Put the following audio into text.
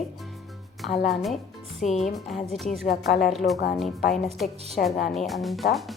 అలానే same as it ఈస్గా కలర్లో కానీ పైన టెక్స్చర్ కానీ అంతా.